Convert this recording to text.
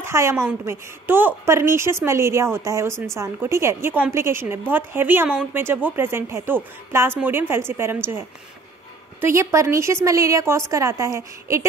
High amount में, तो pernicious malaria होता है उस इंसान को, ठीक है। ये कॉम्प्लिकेशन है, बहुत हैवी अमाउंट में जब वो प्रेजेंट है तो प्लाज्मोडियम फैल्सीपेरम जो है, तो ये pernicious malaria cause कराता है। इट